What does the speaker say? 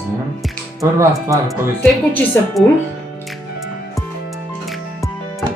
Prva stvar koju Tekući sapun.